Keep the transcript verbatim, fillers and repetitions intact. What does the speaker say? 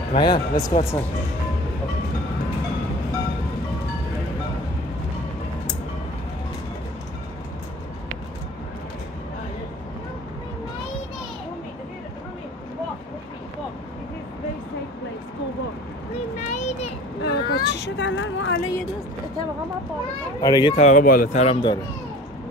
Maya, let's go outside. We made it. Rumi, Rumi, walk, Rumi, walk. It is very safe place. Go walk. We made it. با چی شد الان؟ ما الان یه دو طبقه ما بالا. آره، یه طبقه بالاتر هم داره.